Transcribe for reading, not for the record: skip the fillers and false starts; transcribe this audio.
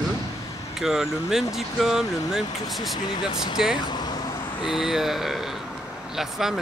Que le même diplôme, le même cursus universitaire, et la femme.